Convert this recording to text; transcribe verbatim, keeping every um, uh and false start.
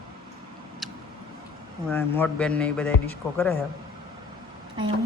હવે મોટ બેન ને એ બધા ડિસ્કો કરે છે. અહીંયા.